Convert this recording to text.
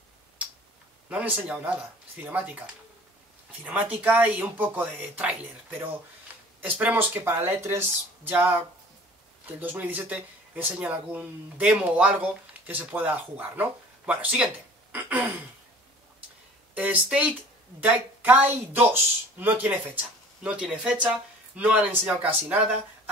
No han enseñado nada, cinemática. Cinemática y un poco de tráiler, pero esperemos que para la E3 ya del 2017 enseñen algún demo o algo que se pueda jugar, ¿no? Bueno, siguiente. State Decay 2 no tiene fecha. No tiene fecha, no han enseñado casi nada.